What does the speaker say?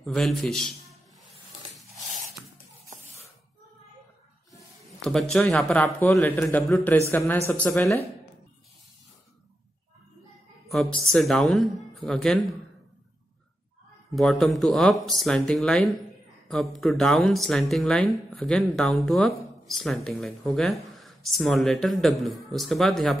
Whale fish. तो बच्चों यहाँ पर आपको letter W trace करना है सबसे पहले, अप से down, again bottom to up slanting line, up to down slanting line, again down to up slanting line. हो गया small letter W. उसके बाद यहाँ।